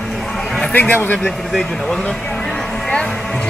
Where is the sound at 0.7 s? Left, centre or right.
Left.